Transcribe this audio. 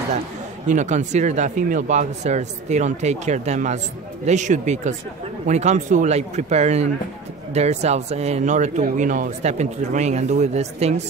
That, you know, consider that female boxers, they don't take care of them as they should be, because when it comes to like preparing themselves in order to, you know, step into the ring and do these things.